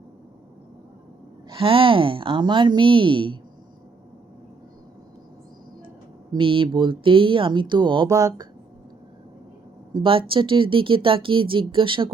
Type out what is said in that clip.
হ্যাঁ, আমার মেয়ে। মেয়ে বলতেই আমি তো অবাক। বাচ্চাটির দিকে তাকিয়ে জিজ্ঞাসা।